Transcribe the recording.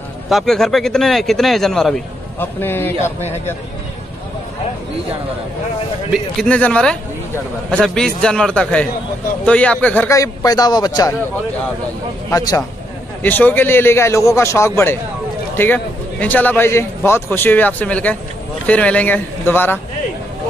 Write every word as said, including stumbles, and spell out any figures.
तो आपके घर पे कितने कितने हैं जानवर अभी? अपने घर में है क्या? जानवर है। कितने जानवर है? अच्छा, बीस जानवर तक है। तो ये आपके घर का ही पैदा हुआ बच्चा है? अच्छा, ये शो के लिए ले गए, लोगों का शौक बढ़े। ठीक है, इंशाल्लाह भाई जी, बहुत खुशी हुई आपसे मिलकर, फिर मिलेंगे दोबारा।